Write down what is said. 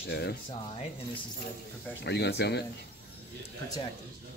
Side, and this is the professional. Are you gonna film it? Protected.